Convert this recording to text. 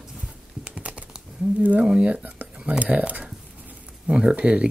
Did I do that one yet? I think I might have. Won't hurt to hit it.